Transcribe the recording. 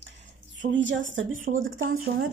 Sulayacağız tabii. Suladıktan sonra.